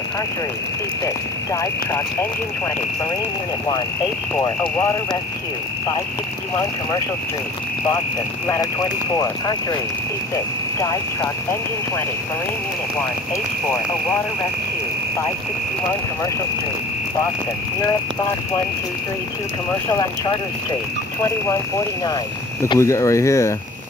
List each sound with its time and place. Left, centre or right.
1.0 s speech: centre
9.1 s speech: centre
10.8 s speech: centre
22.0 s speech: centre